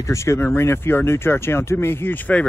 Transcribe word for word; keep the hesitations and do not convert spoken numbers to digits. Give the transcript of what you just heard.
Scuba Marina. If you are new to our channel, do me a huge favor.